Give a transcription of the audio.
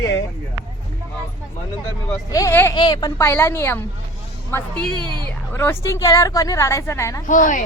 म्हणून तर मी बसतो. ए ए ए, पण पहिला नियम, मस्ती रोस्टिंग केल्यावर कोणी रडायचं नाही ना. होय.